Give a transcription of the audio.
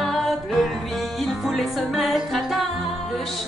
Lui, il voulait se mettre à table.